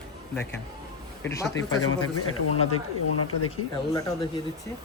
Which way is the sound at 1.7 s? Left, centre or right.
Left.